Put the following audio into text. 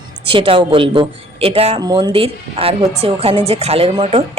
সেটাও বলবো। এটা মন্দির, আর হচ্ছে ওখানে যে খালের মতো।